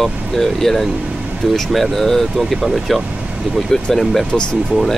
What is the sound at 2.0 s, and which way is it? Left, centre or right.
Speech, centre.